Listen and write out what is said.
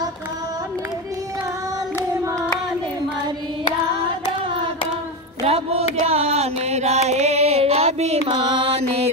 का, मान मर्यादा का, प्रभु ध्यान रहे अभिमान।